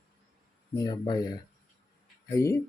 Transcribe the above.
మీ అబ్బాయి అయ్యి.